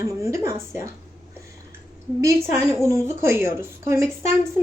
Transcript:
Hamurunu değil mi Asya? Bir tane unumuzu koyuyoruz. Koymak ister misin?